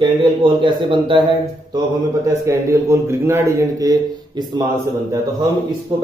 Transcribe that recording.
Secondary alcohol कैसे बनता है? तो अब हमें पता है secondary alcohol Grignard agent के इस्तेमाल से बनता है। तो हम इसको